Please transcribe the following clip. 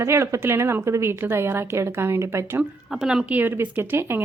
വളരെ എളുപ്പത്തിൽ തന്നെ നമുക്കിത് വീട്ടിൽ തയ്യാറാക്കി എടുക്കാൻ വേണ്ടി പറ്റും. അപ്പോൾ നമുക്ക് ഈ ഒരു ബിസ്ക്കറ്റ് എങ്ങനെ